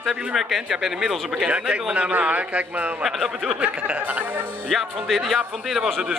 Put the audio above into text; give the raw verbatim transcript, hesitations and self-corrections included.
Hebben jullie me herkend? Jij bent inmiddels een bekende Ja, kijk maar naar mijn haar, kijk maar naar mijn haar. Ja, dat bedoel ik. Jaap van Didden, Jaap van Didden was het dus.